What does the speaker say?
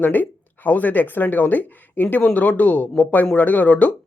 అండి. హౌస్ అయితే ఎక్సలెంట్గా ఉంది. ఇంటి ముందు రోడ్డు 33 అడుగుల రోడ్డు.